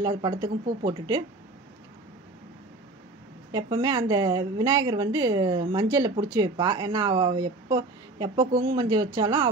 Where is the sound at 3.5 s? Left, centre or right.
Centre.